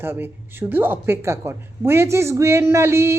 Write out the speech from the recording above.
হবে, শুধু অপেক্ষা কর। বুঝেছিস গুয়ের নালি?